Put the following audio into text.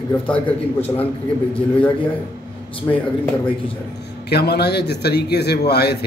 गिरफ्तार करके इनको चालान करके जेल भेजा गया है। इसमें अग्रिम कार्रवाई की जा रही है। क्या माना जाए जिस तरीके से वो आए थे?